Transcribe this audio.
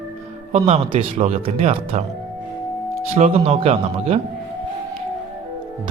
ഒന്നാമത്തെ ശ്ലോകത്തിന്റെ അർത്ഥം. ശ്ലോകം നോക്കാം നമുക്ക്.